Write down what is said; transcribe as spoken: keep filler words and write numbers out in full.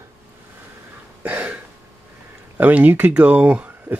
I mean, you could go, if